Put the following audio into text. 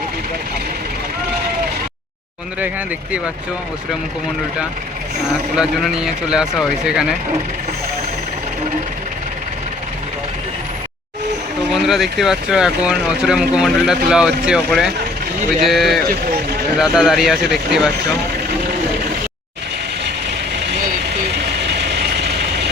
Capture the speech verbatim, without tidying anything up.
বন্ধুরা, এখানে দেখতেই পাচ্ছ অসুরের মুখমণ্ডলটা আহ, তোলার জন্য নিয়ে চলে আসা হয়েছে এখানে। তো বন্ধুরা, দেখতে পাচ্ছ এখন অসুরের মুখমণ্ডলটা তোলা হচ্ছে ওপরে। ওই যে দাদা দাঁড়িয়ে আছে, দেখতেই পাচ্ছ।